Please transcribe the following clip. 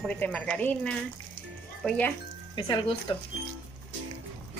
Un poquito de margarina, pues ya, es al gusto.